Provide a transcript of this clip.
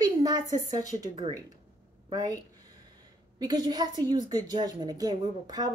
Not to such a degree, right? Because you have to use good judgment. Again, we were probably